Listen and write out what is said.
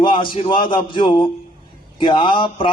એવા આશીર્વાદ આપજો કે આ.